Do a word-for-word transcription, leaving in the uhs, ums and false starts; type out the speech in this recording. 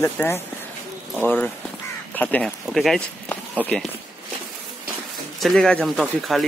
लेते हैं और खाते हैं। Okay guys, okay चलिए गाइज हम टॉफ़ी खा लिए।